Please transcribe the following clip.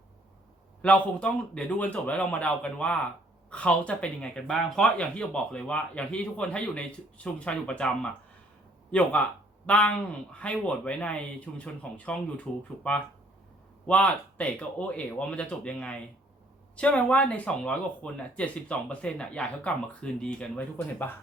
เราคงต้องเดี๋ยวดูกันจบแล้วเรามาเดากันว่าเขาจะเป็นยังไงกันบ้าง เพราะอย่างที่หยกบอกเลยว่า อย่างที่ทุกคนถ้าอยู่ในชุมชนอยู่ประจำอ่ะ หยกอ่ะตั้งให้โหวตไว้ในชุมชนของช่อง YouTube ถูกปะ ว่าเต๋กับโอเอ๋ว่ามันจะจบยังไง เชื่อไหมว่าใน 200 กว่าคนอ่ะ 72%อ่ะอยากให้เขากลับมาคืนดีกันไว้ทุกคนเห็นปะ